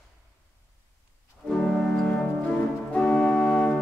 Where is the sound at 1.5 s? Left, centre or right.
Centre; by 3.7 s left.